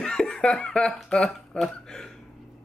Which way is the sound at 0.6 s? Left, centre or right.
Centre.